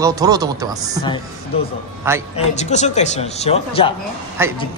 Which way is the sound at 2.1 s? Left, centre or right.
Centre.